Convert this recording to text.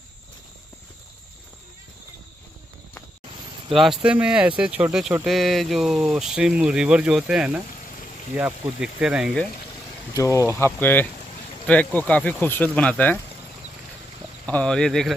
रास्ते में ऐसे छोटे छोटे जो स्ट्रीम रिवर जो होते हैं ना, ये आपको दिखते रहेंगे, जो आपके ट्रैक को काफ़ी खूबसूरत बनाता है। और ये देख रहे।